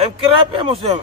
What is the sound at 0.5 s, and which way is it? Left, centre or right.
Music, centre.